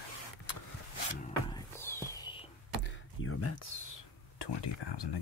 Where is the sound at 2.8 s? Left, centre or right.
Left.